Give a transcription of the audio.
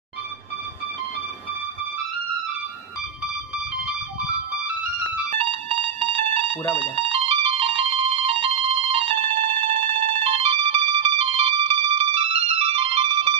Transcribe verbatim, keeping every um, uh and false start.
पूरा बजा।